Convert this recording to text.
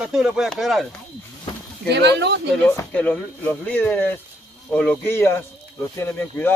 Tú le voy a aclarar que los líderes o los guías los tienen bien cuidados.